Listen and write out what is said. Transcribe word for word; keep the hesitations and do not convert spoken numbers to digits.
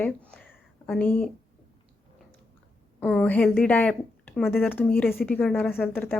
आणि हेल्दी डाएटमध्ये जर तुम्ही ही रेसिपी करणार असाल तर त्या.